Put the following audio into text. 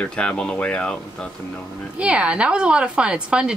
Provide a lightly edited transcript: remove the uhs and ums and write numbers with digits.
Their tab on the way out without them knowing it. Yeah, and that was a lot of fun. It's fun to